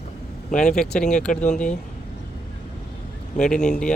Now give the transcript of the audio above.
Manufacturing ఎక్కడిది ఉంది? Made in India.